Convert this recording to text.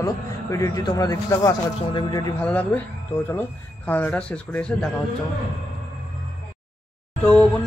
চলো ভিডিওটি তোমরা দেখতে থাকো, আশা করছি তোমাদের ভিডিওটি ভালো লাগবে। তো চলো খাওয়া দাওয়াটা শেষ করে এসে দেখা হচ্ছে। তো।